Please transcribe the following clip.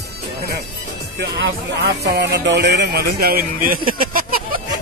होइन, त्यो आँप समाउन दौडेको नै मैले।